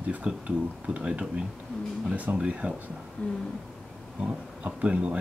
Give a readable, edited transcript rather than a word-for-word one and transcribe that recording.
Difficult to put eye drop in unless somebody helps. Upper and lower.